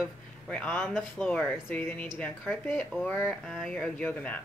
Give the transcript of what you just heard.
We're on the floor, so you either need to be on carpet or your yoga mat.